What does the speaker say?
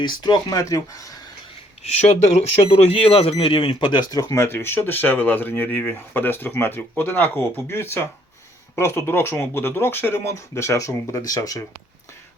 З 3 метрів. Що дорогий лазерний рівень впаде з 3 метрів, що дешевий лазерний рівень впаде з 3 метрів. Одинаково поб'ються. Просто дорогшому буде дорогший ремонт, дешевшому буде дешевший.